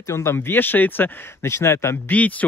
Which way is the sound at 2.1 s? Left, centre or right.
Left.